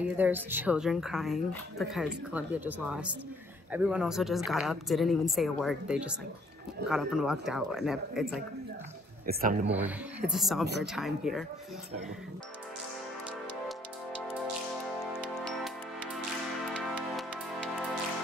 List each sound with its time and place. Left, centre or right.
0.0 s speech: centre
9.2 s a man's voice: right
9.7 s speech: centre
13.7 s music: centre
16.6 s music: centre